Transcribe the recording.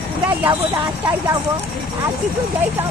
আমরা যাবো, রাস্তায় যাবো, আর কিছু নেই।